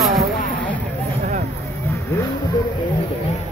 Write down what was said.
Wow. Little bit of air there.